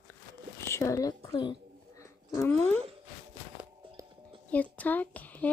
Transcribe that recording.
Şöyle koyun. Ama yatak.